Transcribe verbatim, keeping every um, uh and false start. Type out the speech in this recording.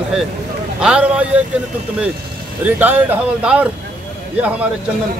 है। R Y A के नेतृत्व में रिटायर्ड हवलदार ये हमारे चंदन।